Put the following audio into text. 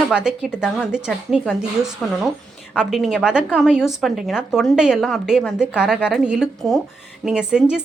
வதக்கிட்டு தாங்க வந்து சட்னிக்கு வந்து யூஸ் பண்ணணும். அப்படி நீங்கள் வதக்காமல் யூஸ் பண்ணுறீங்கன்னா தொண்டையெல்லாம் அப்படியே வந்து கரகரன்னு இழுக்கும். நீங்கள் செஞ்சு.